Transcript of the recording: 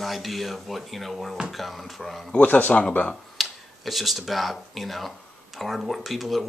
Idea of what, you know, where we're coming from. What's that song about? It's just about, you know, hard work, people that